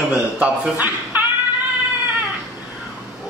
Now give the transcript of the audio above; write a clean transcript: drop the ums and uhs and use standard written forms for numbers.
Him in the top 50.